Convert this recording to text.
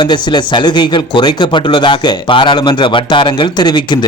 வந்த சில சலுகைகள் குறைக்கப்பட்டுள்ளதாக பாராளுமன்ற வட்டாரங்கள் தெரிவிக்கின்றன.